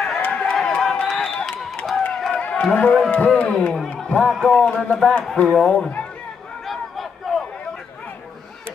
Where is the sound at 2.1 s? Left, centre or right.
Centre.